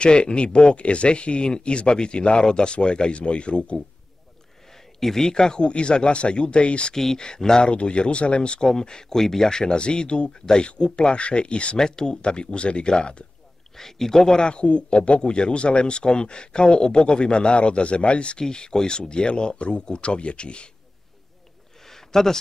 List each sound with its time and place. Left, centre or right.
0.0 s speech: left
5.0 s speech: centre
5.3 s speech: left
7.2 s speech: left
7.7 s speech: left
9.1 s speech: centre
9.5 s speech: left
11.8 s speech: left
12.2 s speech: left
13.7 s speech: centre
14.3 s speech: left
14.6 s speech: left
18.4 s speech: left
21.8 s a sound: centre